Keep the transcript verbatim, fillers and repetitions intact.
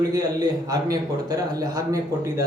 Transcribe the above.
ಅಲ್ಲಿ ಆಜ್ಞೆ ಕೊಡ್ತಾರೆ. ಅಲ್ಲಿ ಆಜ್ಞೆ ಕೊಟ್ಟಿದ್ದ.